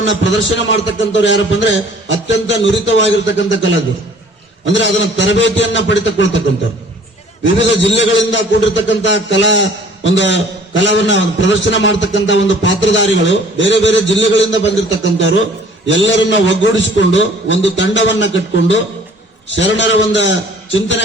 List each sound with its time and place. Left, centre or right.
0.1 s a man's voice: left
7.9 s a man's voice: left
20.7 s a sound: left